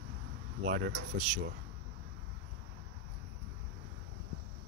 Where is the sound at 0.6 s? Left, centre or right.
Right.